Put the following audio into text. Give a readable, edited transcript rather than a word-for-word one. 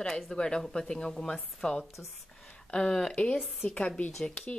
Atrás do guarda-roupa tem algumas fotos. Esse cabide aqui.